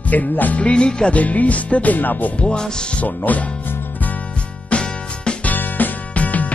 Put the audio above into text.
En la clínica del ISSSTE de Navojoa, Sonora.